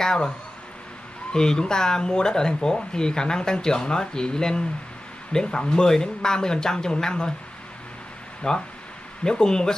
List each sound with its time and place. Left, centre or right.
0.0 s speech: centre
1.3 s speech: centre
8.4 s speech: centre